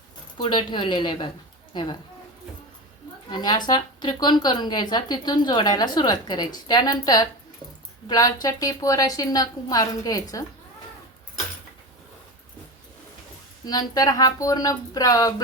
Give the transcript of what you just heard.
पुढं ठेवलेलं आहे बघा, हे बघा. आणि असा त्रिकोण करून घ्यायचा, तिथून जोडायला सुरुवात करायची. त्यानंतर ब्लाऊजच्या टीपवर अशी नख मारून घ्यायचं. नंतर हा पूर्ण.